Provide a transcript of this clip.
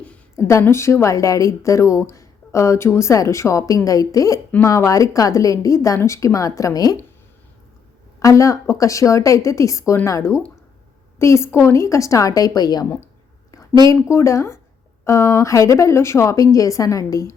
ధనుష్ వాళ్ళ డాడీ ఇద్దరు చూశారు షాపింగ్ అయితే. మా వారికి కాదులేండి, ధనుష్కి మాత్రమే. అలా ఒక షర్ట్ అయితే తీసుకున్నాడు. తీసుకొని ఇక స్టార్ట్ అయిపోయాము. నేను కూడా హైదరాబాద్లో షాపింగ్ చేశానండి.